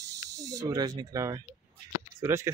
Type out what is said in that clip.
सूरज निकला हुआ है, सूरज के।